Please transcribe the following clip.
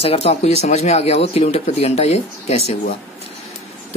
आशा करता हूँ आपको ये समझ में आ गया होगा किलोमीटर प्रति घंटा ये कैसे हुआ। तो।